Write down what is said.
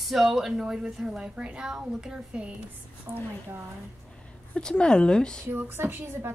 So annoyed with her life right now. Look at her face. Oh my god. What's the matter, Luce? She looks like she's about